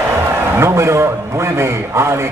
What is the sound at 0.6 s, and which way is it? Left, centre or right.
A man's voice, right.